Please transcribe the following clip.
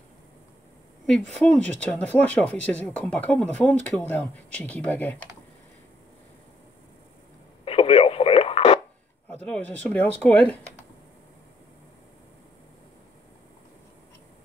My phone's just turned the flash off. It says it'll come back on when the phone's cooled down. Cheeky beggar. Somebody else on here? I don't know, is there somebody else? Go ahead.